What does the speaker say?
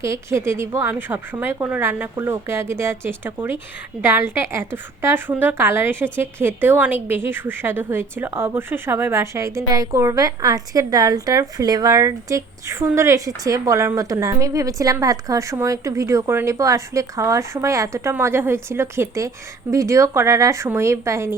খেতে দিব। আমি সবসময় কোনো রান্না করলে ওকে আগে দেওয়ার চেষ্টা করি। ডালটা এতটা সুন্দর কালার এসেছে, খেতেও অনেক বেশি সুস্বাদু হয়েছিল। অবশ্যই সবাই বাসায় একদিন ট্রাই করবে। আজকের ডালটার ফ্লেভার যে সুন্দর এসেছে বলার মতো না। আমি ভেবেছিলাম ভাত খাওয়ার সময় একটু ভিডিও করে নেব, আসলে খাওয়ার সময় এতটা মজা হয়েছিল খেতে, ভিডিও করার আর সময়ই পাইনি।